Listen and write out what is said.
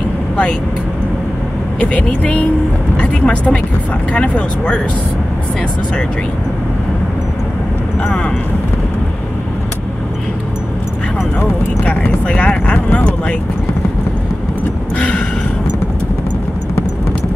Like, if anything, I think my stomach kind of feels worse since the surgery. I don't know, you guys. Like, I don't know. Like,